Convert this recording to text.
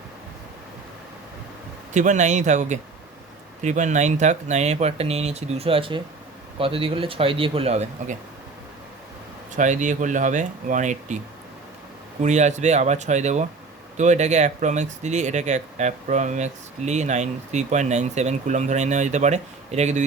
3.9ই থাক, ওকে, 3.9 থাক। নাইনের পর একটা নিয়ে নিচ্ছি, 200 আছে। কত দিয়ে করলে? 6 দিয়ে করলে হবে, ওকে, 6 দিয়ে করলে হবে 180। 20 আসবে, আবার 6 দেবো। তো এটাকে অ্যাপ্রক্সিমেটলি 3.97 কুলম ধরে নেওয়া যেতে পারে। এটাকে দুই।